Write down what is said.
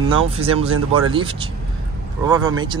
Não fizemos ainda o body lift. Provavelmente.